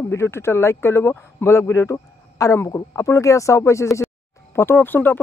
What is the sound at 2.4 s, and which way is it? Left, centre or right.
Speech, left.